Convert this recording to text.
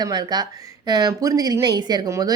இருக்கா? புரிஞ்சுக்கிட்டிங்கன்னா ஈஸியாக இருக்கும். மொதல்.